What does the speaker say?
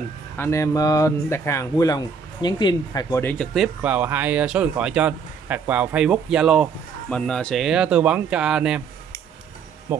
Anh em đặt hàng vui lòng nhắn tin hoặc gọi điện trực tiếp vào hai số điện thoại trên hoặc vào Facebook, Zalo, mình sẽ tư vấn cho anh em. Một.